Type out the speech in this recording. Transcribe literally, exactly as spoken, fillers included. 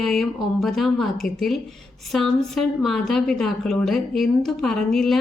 ഒമ്പതാം വാക്യത്തിൽ സാംസൺ മാതാപിതാക്കളോട് എന്തു പറഞ്ഞില്ല?